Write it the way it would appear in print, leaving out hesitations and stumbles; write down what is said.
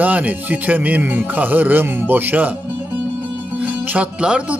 Yani sitemim, kahırım boşa. Çatlardı.